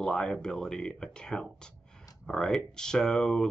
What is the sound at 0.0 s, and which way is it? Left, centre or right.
Speech, centre.